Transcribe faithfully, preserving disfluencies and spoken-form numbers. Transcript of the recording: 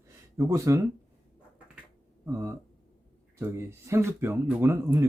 요것은 어 저기 생수병, 요거는 음료.